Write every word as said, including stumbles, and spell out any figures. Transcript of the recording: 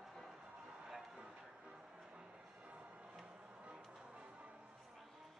Back to the